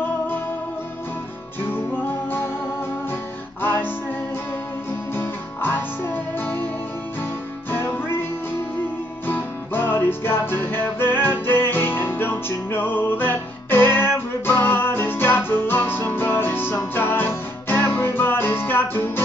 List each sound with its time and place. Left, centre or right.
1.6 s music: left
3.6 s music: left
5.1 s music: left
7.7 s music: left
9.2 s music: left